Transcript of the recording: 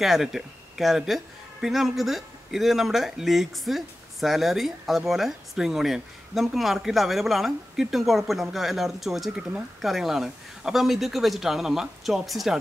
Carrot. പിന്നെ നമുക്കിത് നമ്മുടെ ലീക്സ്, സാലറി, അതുപോലെ സ്പ്രിംഗ് ഓണിയൻ. ഇത് നമുക്ക് മാർക്കറ്റിൽ അവൈലബിൾ ആണ്, കിട്ടും, കുഴപ്പമില്ല, നമുക്ക് എല്ലായിടത്തും ചോദിച്ചാൽ കിട്ടുന്ന കാര്യങ്ങളാണ്. അപ്പോൾ നമ്മൾ ഇതൊക്കെ വെച്ചിട്ടാണ് നമ്മൾ ചോപ്സി സ്റ്റാർട്ട്.